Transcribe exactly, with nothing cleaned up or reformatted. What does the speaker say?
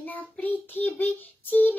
না পৃথিবী। চিনে।